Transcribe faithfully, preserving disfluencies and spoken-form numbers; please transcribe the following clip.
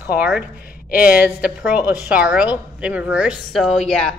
Card is the Pearl of Sorrow in reverse. So yeah.